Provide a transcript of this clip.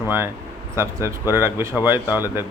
সময় সাবস্ক্রাইব করে রাখবে সবাই, তাহলে দেখবে।